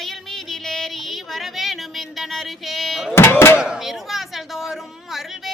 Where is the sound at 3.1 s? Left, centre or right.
Left.